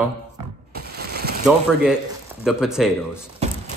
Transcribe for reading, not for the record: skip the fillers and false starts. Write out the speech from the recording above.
Don't forget the potatoes.